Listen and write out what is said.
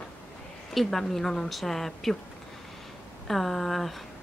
Il bambino non c'è più.